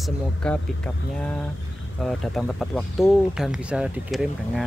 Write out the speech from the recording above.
Semoga pickupnya datang tepat waktu dan bisa dikirim dengan.